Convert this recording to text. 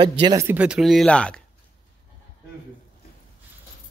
Jela si petroli lake.